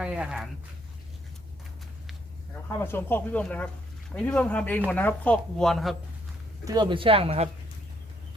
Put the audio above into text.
ให้อาหาร นะครับเข้ามาชมคอกพี่เบิ้มนะครับอันนี้พี่เบิ้มทำเองหมดนะครับคอกวัวนะครับ พี่เบิ้มเป็นช่างนะครับ